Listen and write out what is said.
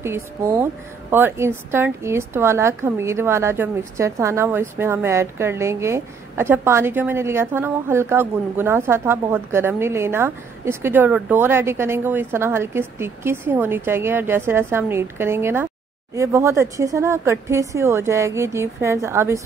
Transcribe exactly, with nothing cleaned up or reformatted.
Teaspoon और instant east वाला खमीर वाला जो मिक्सचर था ना वो इसमें हम ऐड कर लेंगे। अच्छा, पानी जो मैंने लिया था ना वो हल्का गुनगुना सा था, बहुत गर्म नहीं लेना। इसके जो डो रेडी करेंगे वो इस तरह हल्की स्टिकी सी होनी चाहिए और जैसे जैसे हम नीट करेंगे ना ये बहुत अच्छे से ना इकट्ठी सी हो जाएगी। जी फ्रेंड्स, अब इस।